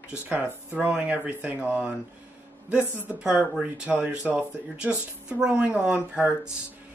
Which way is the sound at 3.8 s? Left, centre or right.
Right.